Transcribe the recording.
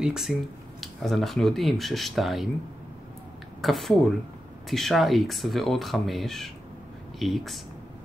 X'ים. אז אנחנו יודעים ש-2 כפול 9x ועוד 5x.